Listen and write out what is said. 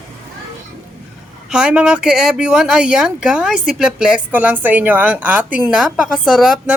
Hi mga ka-everyone! Ayan guys, i-flex ko lang sa inyo ang ating napakasarap na